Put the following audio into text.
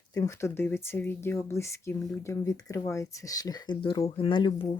Тим, хто дивиться відео, близьким людям відкриваються шляхи дороги на любов.